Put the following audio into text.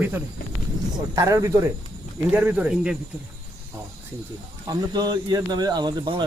ভিতরে। তারার ভিতরে, ইন্ডিয়ার ভিতরে। ইন্ডিয়ার ভিতরে। ও, চিনছি। আমরা তো ইয়ের নামে আমাদের বাংলা।